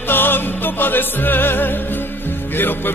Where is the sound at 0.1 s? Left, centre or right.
Left.